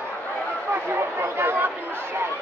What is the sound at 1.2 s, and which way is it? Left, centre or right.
Chatter, right.